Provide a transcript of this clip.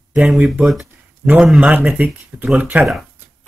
Then we put non-magnetic drill cutter.